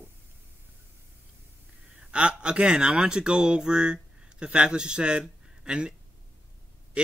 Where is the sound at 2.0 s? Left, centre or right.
Centre.